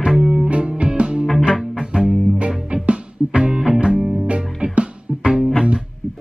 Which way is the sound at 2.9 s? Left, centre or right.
Right.